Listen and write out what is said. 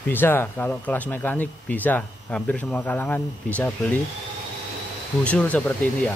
Bisa, kalau kelas mekanik bisa, hampir semua kalangan bisa beli busur seperti ini ya.